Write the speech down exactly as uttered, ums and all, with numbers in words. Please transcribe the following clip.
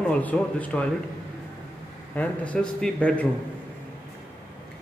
Also this toilet, and this is the bedroom.